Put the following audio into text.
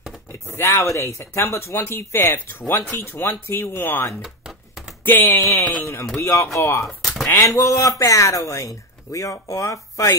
It's Saturday, September 25th, 2021. Dang, and we are off. And we're off battling. We are off fighting.